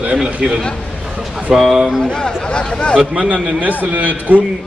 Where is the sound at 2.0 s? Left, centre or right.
Left.